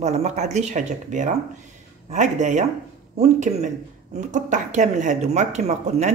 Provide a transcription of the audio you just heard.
Voilà، ما قعدليش حاجة كبيرة هكذايا. ونكمل نقطع كامل هادوما كما قلنا.